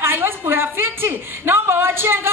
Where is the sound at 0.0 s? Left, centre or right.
Right.